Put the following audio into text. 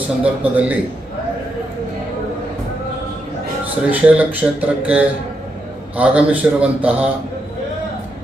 ಸಂದರ್ಭದಲ್ಲಿ ಶ್ರೀಶೈಲ ಕ್ಷೇತ್ರಕ್ಕೆ ಆಗಮಿಸಿರುವಂತಹ.